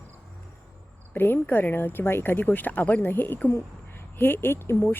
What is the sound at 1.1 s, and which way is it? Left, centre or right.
A woman's voice, left.